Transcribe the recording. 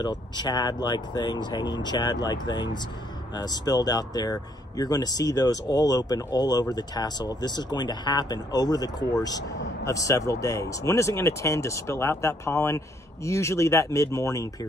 Little chad-like things, hanging chad-like things spilled out there. You're going to see those all open all over the tassel. This is going to happen over the course of several days. When is it going to tend to spill out that pollen? Usually that mid-morning period.